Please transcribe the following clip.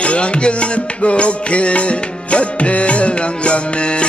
رنگن توکي ٻه ٽي رنگ ۾.